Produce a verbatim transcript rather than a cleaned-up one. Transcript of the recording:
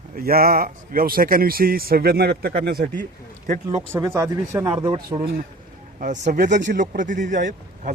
या व्यावसायिकांविषयी संवेदना व्यक्त करण्यासाठी थेट लोकसभेचं अधिवेशन अर्धवट सोडून अ, संवेदनशील लोकप्रतिनिधी आहेत.